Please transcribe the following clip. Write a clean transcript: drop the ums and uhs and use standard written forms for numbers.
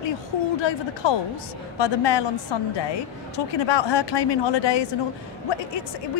Hauled over the coals by the Mail on Sunday, talking about her claiming holidays and all. We